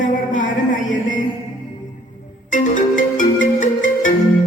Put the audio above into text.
അവർ ഭാരമായി അല്ലേ?